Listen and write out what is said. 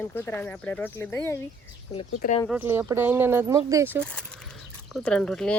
કૂતરાને આપણે રોટલી દઈ આવી, એટલે કૂતરાની રોટલી આપણે અહીંયા જ મૂકી દઈશું. કૂતરાની રોટલી.